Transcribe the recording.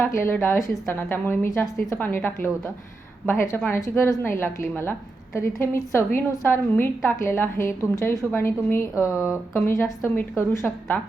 टाकलेलं डाळ शिजताना, त्यामुळे मी जास्तीचं पाणी टाकलं होतं, बाहेरच्या पाण्याची गरज नाही लागली मला. तर इथे मी चवीनुसार मीठ टाकलेलं आहे, तुमच्या हिशोबाने तुम्ही कमी जास्त मीठ करू शकता.